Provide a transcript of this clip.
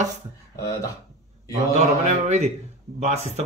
Basista? Da. I Pa dobro, ne, vidi, basista.